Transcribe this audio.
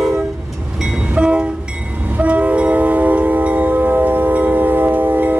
(no speech)